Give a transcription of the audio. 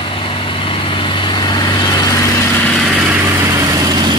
(no speech)